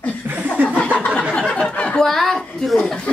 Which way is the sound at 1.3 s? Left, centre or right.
Left.